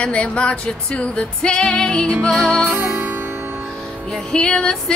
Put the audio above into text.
And they march you to the table. You hear the